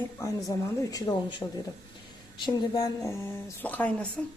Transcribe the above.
Aynı zamanda üçü de olmuş oluyordu. Şimdi ben su kaynasın.